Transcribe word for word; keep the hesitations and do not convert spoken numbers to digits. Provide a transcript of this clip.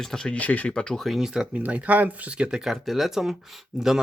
Naszej dzisiejszej paczuchy Innistrad Midnight Hunt. Wszystkie te karty lecą do.